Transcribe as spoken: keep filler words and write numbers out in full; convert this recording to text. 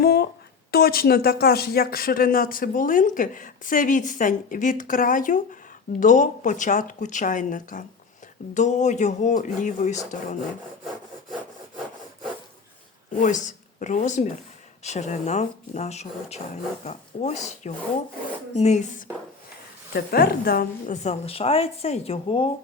Точно така ж, як ширина цибулинки, це відстань від краю до початку чайника, до його лівої сторони. Ось розмір, ширина нашого чайника. Ось його низ. Тепер, да, залишається його.